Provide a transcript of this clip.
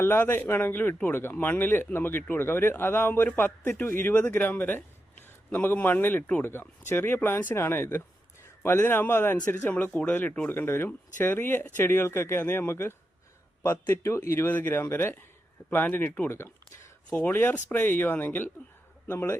അല്ലാതെ വേണമെങ്കിലും ഇട്ട് കൊടുക്കാം. മണ്ണിൽ നമുക്ക് ഇട്ട് കൊടുക്കാം. അതാകുമ്പോൾ ഒരു 10 to 20 gram വരെ നമുക്ക് മണ്ണിൽ ഇട്ട് കൊടുക്കാം. ചെറിയ പ്ലാന്റ്സിനാണ് ഇത്. വലുതിനാകുമ്പോൾ അതനുസരിച്ച് നമ്മൾ കൂടുതൽ ഇട്ട് കൊടുക്കേണ്ടി വരും. ചെറിയ ചെടികൾക്കൊക്കെ ആണെങ്കിൽ നമുക്ക് 10 to 20 gram വരെ പ്ലാന്റിന് ഇട്ട് കൊടുക്കാം. ഫോളിയർ സ്പ്രേ ചെയ്യുവാണെങ്കിൽ നമ്മൾ